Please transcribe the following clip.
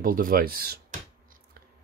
Device.